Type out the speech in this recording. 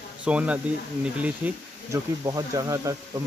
सोन नदी निकली थी, जो कि बहुत जगह तक।